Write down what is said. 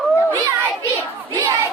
VIP! VIP!